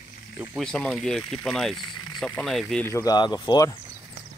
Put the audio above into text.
Eu pus essa mangueira aqui pra nós, só pra nós ver ele jogar água fora.